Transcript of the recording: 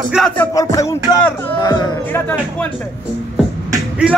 Gracias por preguntar. Tírate del puente. Y la